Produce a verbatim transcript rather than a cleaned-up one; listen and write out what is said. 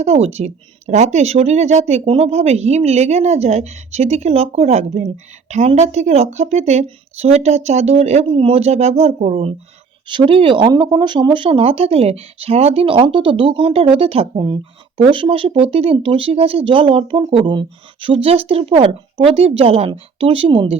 থাকা উচিত। রাতে শরীরে যাতে কোনোভাবে হিম লেগে না যায় সেদিকে লক্ষ্য রাখবেন। ঠান্ডা থেকে রক্ষা পেতে সোয়েটার, চাদর এবং মোজা ব্যবহার করুন। শরীরে অন্য কোনো সমস্যা না থাকলে সারাদিন অন্তত দু ঘন্টা রোদে থাকুন। পৌষ মাসে প্রতিদিন তুলসী গাছে জল অর্পণ করুন। সূর্যাস্তের পর প্রদীপ জ্বালান তুলসী মন্দির।